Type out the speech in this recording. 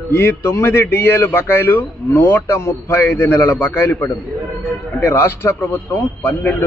ఈ 9 డిఏలు బకాయిలు 135 నెలల బకాయిలు పడింది. అంటే రాష్ట్ర ప్రభుత్వం 12